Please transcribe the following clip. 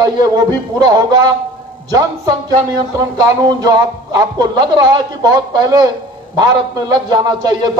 चाहिए वो भी पूरा होगा। जनसंख्या नियंत्रण कानून जो आपको लग रहा है कि बहुत पहले भारत में लग जाना चाहिए।